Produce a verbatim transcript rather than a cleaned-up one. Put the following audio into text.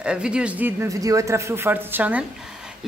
فيديو جديد من فيديوهات رفروف Art Channel.